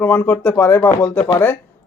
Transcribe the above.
প্রমাণ করতে পারে বা বলতে পারে।